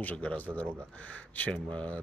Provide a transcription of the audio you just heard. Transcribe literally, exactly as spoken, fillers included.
Хуже гораздо дорога, чем.